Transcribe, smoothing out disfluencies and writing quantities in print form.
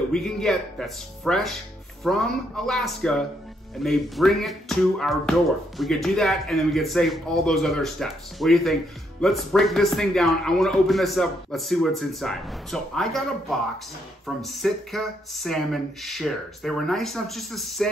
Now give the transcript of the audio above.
That we can get that's fresh from Alaska and they bring it to our door. We could do that and then we could save all those other steps. What do you think? Let's break this thing down. I wanna open this up. Let's see what's inside. So I got a box from Sitka Salmon Shares. They were nice enough just to send